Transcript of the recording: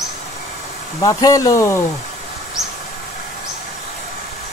Buffalo.